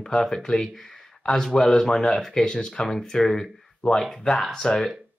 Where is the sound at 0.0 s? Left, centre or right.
Centre.